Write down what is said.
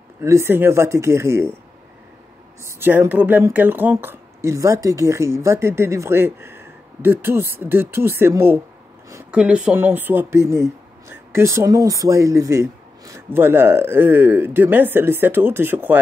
Le Seigneur va te guérir. Si tu as un problème quelconque, il va te guérir, il va te délivrer de tous ces maux. Que son nom soit béni, que son nom soit élevé. Voilà, demain c'est le 7 août, je crois.